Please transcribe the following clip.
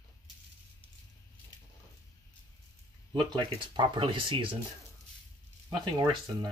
Look like it's properly seasoned. Nothing worse than